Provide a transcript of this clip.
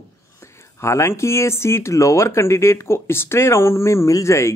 हालांकि ये seat lower candidate को स्ट्रे राउंड में मिल जाएगी।